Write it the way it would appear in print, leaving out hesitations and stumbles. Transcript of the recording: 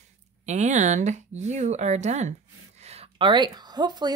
And you are done. All right, hopefully